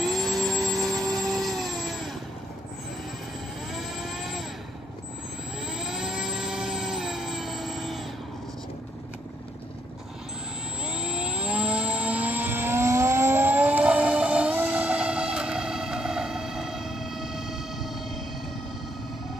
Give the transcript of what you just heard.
(no speech)